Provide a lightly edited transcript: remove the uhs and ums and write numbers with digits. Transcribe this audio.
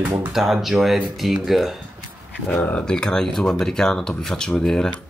Montaggio, editing del canale YouTube americano, dopo vi faccio vedere.